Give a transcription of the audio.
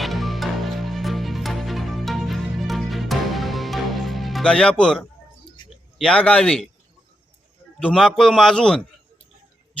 गजापूर या गावी धुमाकूळ माजवून.